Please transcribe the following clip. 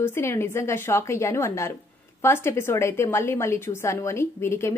చూసి నేను నిజంగా షాక్ అయ్యాను అన్నారు. ఫస్ట్ ఎపిసోడ్ అయితే మళ్లీ మళ్లీ చూశాను అని, వీరి.